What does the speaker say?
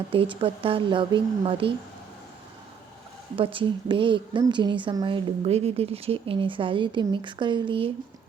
તેજપત્તા, લવિંગ, મરી, પછી બે એકદમ ઝીણી સમારેલી ડુંગળી લીધેલી છે, એને સારી રીતે મિક્સ કરી લઈએ.